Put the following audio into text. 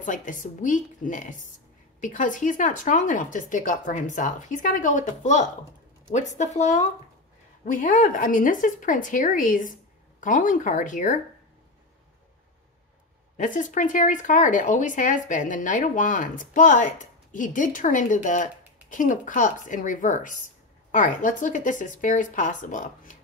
Like this weakness because he's not strong enough to stick up for himself. He's got to go with the flow. What's the flow? We have, I mean, this is Prince Harry's calling card here. This is Prince Harry's card. It always has been, the Knight of Wands. But he did turn into the King of Cups in reverse. All right, let's look at this as fair as possible.